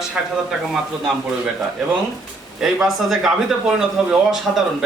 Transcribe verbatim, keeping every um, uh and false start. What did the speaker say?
ষাট হাজার টাকা মাত্র দাম পড়বে বেটা। এবং এই বাচ্চা যে গাভীতে পরিণত হবে অসাধারণ।